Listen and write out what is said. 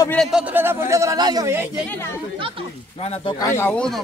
Miren, Toto me está mordiendo la nalga, ve. No anda tocando a uno.